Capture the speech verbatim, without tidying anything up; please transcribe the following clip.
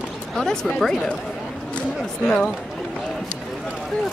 Oh, that's Robredo. No.